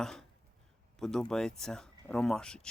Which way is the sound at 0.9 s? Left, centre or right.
Centre.